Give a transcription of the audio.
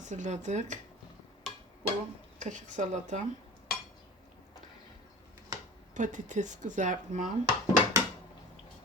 Hazırladık. Bu kaşık salatam. Patates kızartmam.